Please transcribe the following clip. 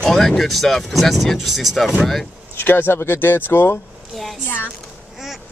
All that good stuff, because that's the interesting stuff, right? Did you guys have a good day at school? Yes. Yeah.